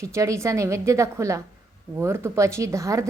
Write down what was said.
खिचडीचा नैवेद्य दाखवला. वर तुपाची धार.